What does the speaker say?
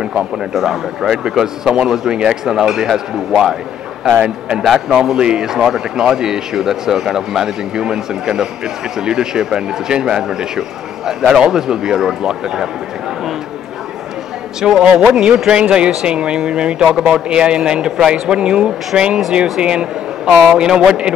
Component around it, right? Because someone was doing X and now they has to do Y. And that normally is not a technology issue, that's a kind of managing humans and kind of it's a leadership and it's a change management issue. That always will be a roadblock that you have to be thinking about. So what new trends are you seeing when we talk about AI in the enterprise? What new trends do you see, and what